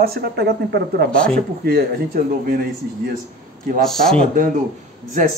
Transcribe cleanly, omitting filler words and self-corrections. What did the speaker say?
Você vai pegar a temperatura baixa, porque a gente andou vendo aí esses dias que lá estava dando 17.